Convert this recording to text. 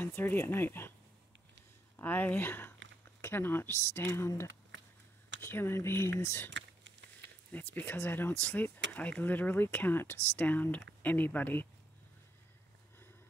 9:30 at night. I cannot stand human beings. And it's because I don't sleep. I literally can't stand anybody.